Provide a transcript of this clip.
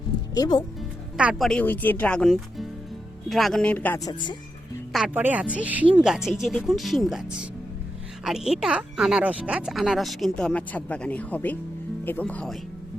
এবং তারপরে ওই যে ড্রাগনের গাছ আছে, তারপরে আছে শিম গাছ, এই যে দেখুন শিম গাছ। আর এটা আনারস গাছ, আনারস কিন্তু আমার ছাদ বাগানে হবে এবং হয়।